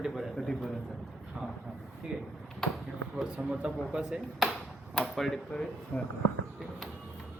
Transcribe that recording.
पर्यंत. 30पर्यंत. हां, ठीक आहे. समोरचा फोकस आहे, अप्पर डिप्पर आहे. हां. ठीक आहे.